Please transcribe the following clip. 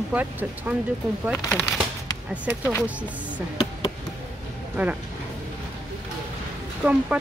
Compote, 32 compotes à 7,06 €. Voilà. Compote.